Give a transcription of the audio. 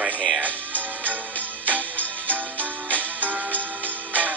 My hand.